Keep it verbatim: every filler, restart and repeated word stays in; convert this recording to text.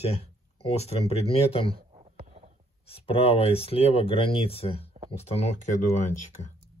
Острым предметом справа и слева границы установки одуванчика.